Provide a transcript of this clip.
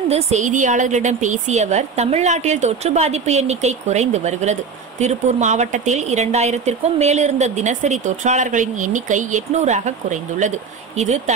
செய்தியாளர்களிடம் பேசிய அவர், தமிழ்நாட்டில் தொற்று பாதிப்பு எண்ணிக்கை குறைந்து வருகிறது. திருப்பூர் மாவட்டத்தில் 2000த்திற்கும் மேலிருந்த தினசரி தொற்றாளர்களின் எண்ணிக்கை 800ஆக குறைந்துள்ளது. இது